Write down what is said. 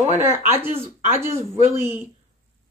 Joyner, I just really